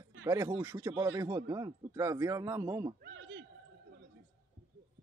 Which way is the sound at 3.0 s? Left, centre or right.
Right.